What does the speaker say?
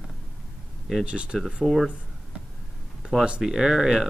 inches to the fourth, plus the area